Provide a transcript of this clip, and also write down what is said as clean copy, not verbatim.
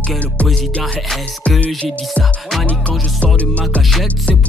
Le président, est-ce que j'ai dit ça? Mani, quand je sors de ma cachette, c'est pour